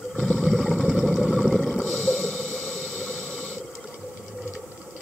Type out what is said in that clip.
(no speech)